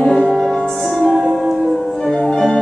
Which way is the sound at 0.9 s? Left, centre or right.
Centre.